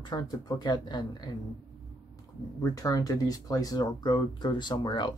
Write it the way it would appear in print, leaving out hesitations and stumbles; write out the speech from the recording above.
Return to Phuket and return to these places or go to somewhere else.